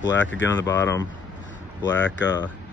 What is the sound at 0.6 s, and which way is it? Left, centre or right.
Speech, centre.